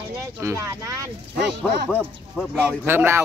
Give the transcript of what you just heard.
เพิ่มเหล้าอีก เพิ่มเหล้า